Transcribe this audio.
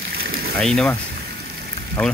Ahí nomás, a unos